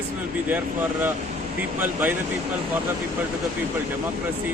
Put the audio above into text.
Will be there for people, by the people, for the people, to the people democracy.